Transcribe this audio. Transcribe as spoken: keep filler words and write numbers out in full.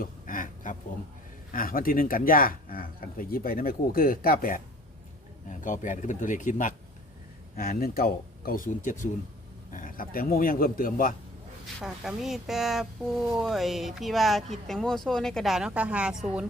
อ่าครับผมอ่าวันที่หนึ่งกันยาอ่ากันไปยิบไปนะแม่ครู่คือเก้าแปด อ่าเก้าแปดคือเป็นตัวเลขคิดมัก อ่าหนึ่งเก้าเก้าศูนย์เจ็ดศูนย์อ่าครับแตงโมยังเพิ่มเติมบ่ ค่ะก็มีแต่ผู้ไอ้ที่ว่าที่แตงโมโซ่ในกระดาษเนาะค่ะห้าศูนย์